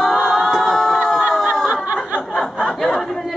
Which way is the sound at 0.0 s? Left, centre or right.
Centre.